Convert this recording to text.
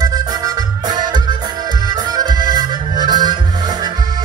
(no speech)